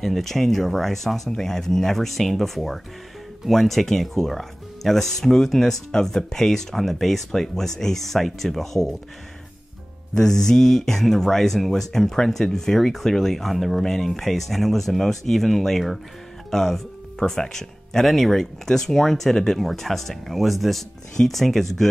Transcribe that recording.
In the changeover, I saw something I've never seen before when taking a cooler off. Now, the smoothness of the paste on the baseplate was a sight to behold. The Z in the Ryzen was imprinted very clearly on the remaining paste, and it was the most even layer of perfection. At any rate, this warranted a bit more testing. Was this heatsink as good